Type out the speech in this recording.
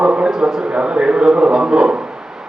படிச்சு வச்சிருக்கேன், அதில் எழுதுறது வந்துடும்.